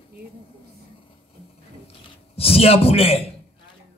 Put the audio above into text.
Siyabulela.